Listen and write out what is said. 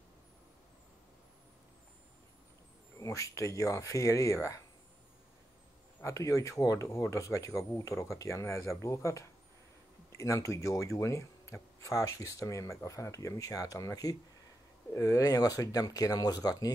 Most egy olyan fél éve. Hát ugye, hogy hordozgatjuk a bútorokat, ilyen nehezebb dolgokat. Nem tud gyógyulni. Fásliztam én meg a fenet, ugye mit csináltam neki. Lényeg az, hogy nem kéne mozgatni.